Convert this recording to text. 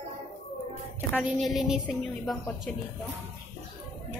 Tsaka linilinisan yung ibang kotse dito.